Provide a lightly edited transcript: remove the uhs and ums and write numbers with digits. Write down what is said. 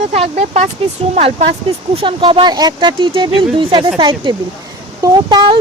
থাকবে 5 পিস রুমাল, 5 piece cushion cover, একটা টি টেবিল, দুই সাইডে side table. Total.